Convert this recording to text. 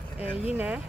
Yine.